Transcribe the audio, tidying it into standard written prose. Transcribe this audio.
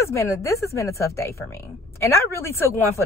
This has been a tough day for me. And I really took one for